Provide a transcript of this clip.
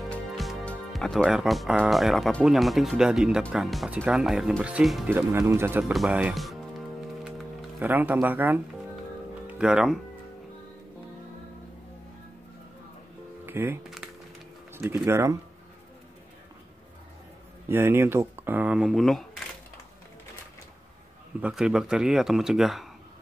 Atau air apapun, yang penting sudah diendapkan. Pastikan airnya bersih, tidak mengandung zat-zat berbahaya. Sekarang tambahkan garam. Oke, sedikit garam. Ya, ini untuk membunuh bakteri-bakteri atau mencegah.